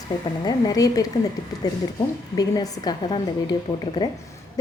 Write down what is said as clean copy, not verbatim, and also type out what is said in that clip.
பண்ணுங்கள். நிறைய பேருக்கு இந்த டிப்பு தெரிஞ்சிருக்கும். பிகினர்ஸுக்காக தான் இந்த வீடியோ போட்டிருக்கிறேன். இது.